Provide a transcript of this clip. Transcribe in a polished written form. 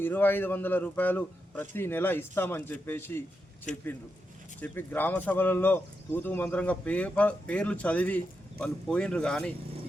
2500 రూపాయలు ప్రతి నెల ఇస్తామని చెప్పేసి చెప్పిండ్రు. చెప్పి గ్రామ సభలలో తూతూ మంత్రంగా పేర్లు చదివి వాళ్ళు పోయిండ్రు. కానీ